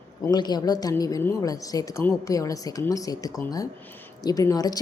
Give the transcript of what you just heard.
உங்களுக்கு எவ்வளோ தண்ணி வேணுமோ அவ்வளோ சேர்த்துக்கோங்க. உப்பு எவ்வளோ சேர்க்கணுமோ சேர்த்துக்கோங்க. இப்படி நுரைச்சி.